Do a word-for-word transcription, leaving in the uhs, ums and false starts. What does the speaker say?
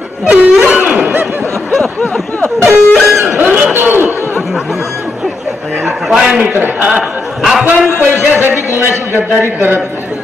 पाय मित्र, आपण पैशासाठी कोणाशी गद्दारी करत नाही.